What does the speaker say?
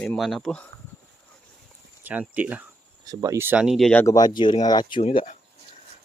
Memang apa? Cantik lah. Sebab isang ni dia jaga baja dengan racun juga.